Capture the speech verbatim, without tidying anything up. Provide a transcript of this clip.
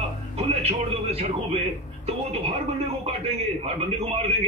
खुले छोड़ दोगे सड़कों पे तो वो तो हर बंदे को काटेंगे, हर बंदे को मार देंगे।